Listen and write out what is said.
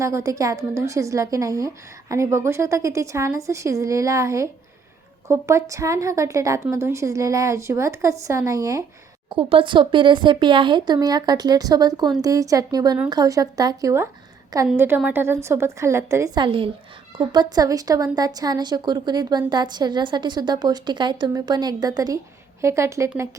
दाखवते की आतमधून शिजला की नाही. आणि बघू शकता किती छान असं शिजलेलं आहे. खूपच छान हा कटलेट आतमधून शिजलेला आहे, अजिबात कच्चा नाही आहे. खूपच सोपी रेसिपी आहे. तुम्ही या कटलेटसोबत कोणतीही चटणी बनवून खाऊ शकता किंवा कांदे टमाटरांसोबत खाल्लात तरी चालेल. खूपच चविष्ट बनतात, छान असे कुरकुरीत बनतात, शरीरासाठी सुद्धा पौष्टिक आहे. तुम्ही पण एकदा तरी हे कटलेट नक्की.